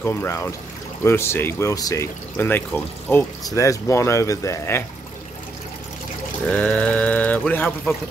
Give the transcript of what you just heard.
Come round. We'll see, we'll see when they come. Oh, so there's one over there. Would it help if I put